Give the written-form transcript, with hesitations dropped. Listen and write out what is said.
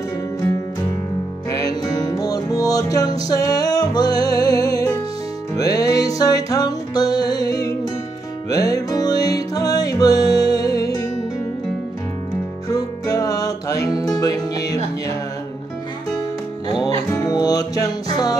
Hẹn một mùa trăng sẽ về, về say thắm tình, về vui thái bình. Khúc ca thành bình nhịp nhàng, một mùa trăng xa.